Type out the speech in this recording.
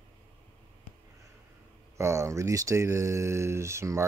Release date is